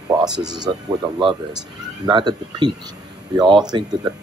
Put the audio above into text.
Process is where the love is, not at the peak. We all think that the